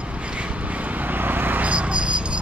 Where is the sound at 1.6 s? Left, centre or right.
Right.